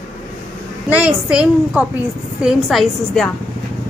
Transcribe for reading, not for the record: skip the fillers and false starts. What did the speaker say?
नाही, same copy, same साईजच द्या.